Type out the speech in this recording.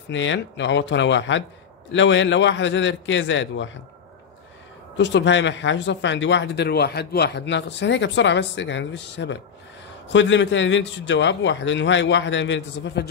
2، لو عوضت هنا واحد، لوين؟ لواحد جذر k زائد واحد. تشطب هاي مع هاي، شو صفى عندي؟ واحد جذر واحد، واحد ناقص، عشان هيك بسرعة بس يعني فيش هبل. خذ limit infinity، شو الجواب؟ واحد، لأنه هاي واحد infinity صفر.